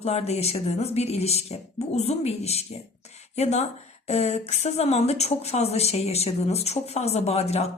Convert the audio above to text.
Yaşadığınız bir ilişki. Bu uzun bir ilişki. Ya da kısa zamanda çok fazla şey yaşadığınız, çok fazla badire.